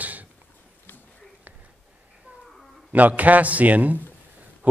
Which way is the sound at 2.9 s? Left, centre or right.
Right.